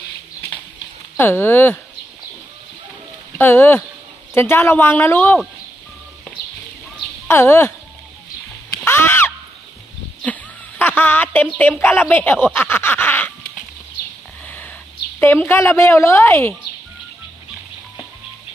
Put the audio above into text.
เออ เออ จันเจ้าระวังนะลูก เออ อ้า เต็มเต็มคาราเบล เต็มคาราเบลเลย